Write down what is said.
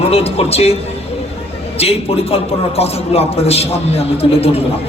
অনুরোধ করছি, যেই পরিকল্পনার কথাগুলো আপনাদের সামনে আমি তুলে ধরলাম।